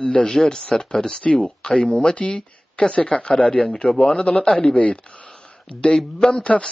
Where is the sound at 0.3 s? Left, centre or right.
Centre; by 3.6 s left.